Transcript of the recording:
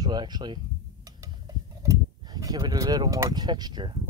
Will actually give it a little more texture.